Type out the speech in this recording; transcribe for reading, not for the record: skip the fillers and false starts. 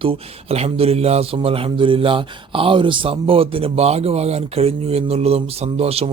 അൽഹംദുലില്ലാ സുമ്മ അൽഹംദുലില്ലാ. ആ ഒരു സംഭവത്തിന് ഭാഗമാകാൻ കഴിഞ്ഞു എന്നുള്ളതും സന്തോഷം.